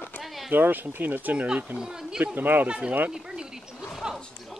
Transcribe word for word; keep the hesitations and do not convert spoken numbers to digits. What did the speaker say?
There are some peanuts in there. You can pick them out if you want.